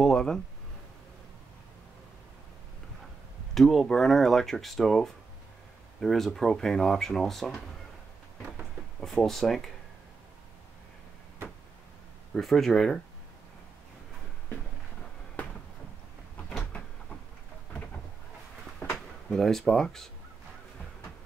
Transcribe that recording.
Oven, dual burner electric stove. There is a propane option also. A full sink, refrigerator, with ice box.